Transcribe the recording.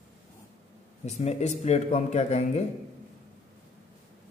इसमें इस प्लेट को हम क्या कहेंगे?